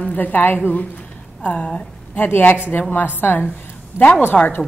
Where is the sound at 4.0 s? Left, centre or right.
Right.